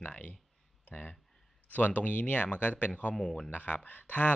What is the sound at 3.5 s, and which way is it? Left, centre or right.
Speech, left.